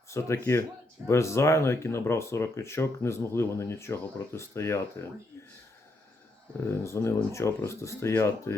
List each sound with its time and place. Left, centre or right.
0.1 s speech: left
6.7 s speech: left